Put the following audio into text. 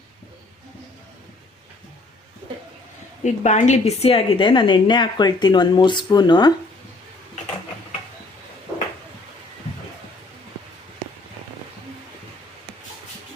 ಈಗ ಬಾಣಲಿ ಬಿಸಿಯಾಗಿದೆ, ನಾನು ಎಣ್ಣೆ ಹಾಕ್ಕೊಳ್ತೀನಿ ಒಂದು 3 ಸ್ಪೂನು.